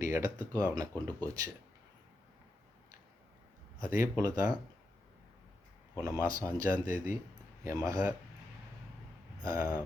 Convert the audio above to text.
இடத்துக்கும் அவனை கொண்டு போச்சு. அதே போல் தான் போன மாதம் 5ஆம் தேதி என் மக.